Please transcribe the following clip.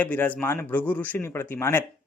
બિરાજમાન ભૃગુ ઋષિની પ્રતિમાને.